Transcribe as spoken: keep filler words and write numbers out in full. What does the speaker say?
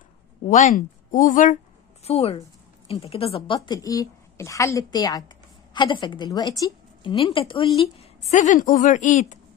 one over four. انت كده ظبطت الايه؟ الحل بتاعك. هدفك دلوقتي ان انت تقول لي seven over eight.